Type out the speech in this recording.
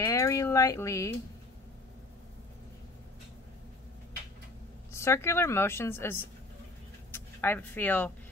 Very lightly. Circular motions is, I feel,